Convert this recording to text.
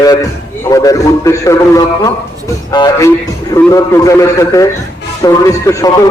আমাদের উদ্দেশ্য এবং লক্ষ্য। এই সুন্দর প্রোগ্রামের সাথে সংশ্লিষ্ট সকল।